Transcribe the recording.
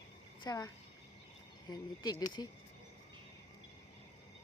ใช่ไหม เห็นจิกดูสิ